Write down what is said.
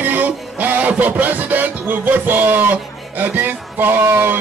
You for president, we vote for this for.